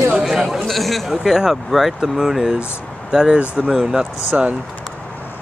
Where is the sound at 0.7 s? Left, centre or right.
Centre.